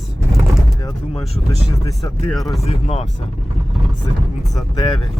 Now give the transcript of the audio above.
Я думаю, що до 60 я розігнався секунд за 9.